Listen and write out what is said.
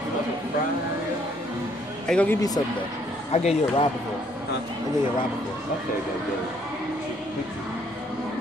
Hey, go give me something though. I gave you a ride before. Huh? I gave you a ride before. Okay, go get it.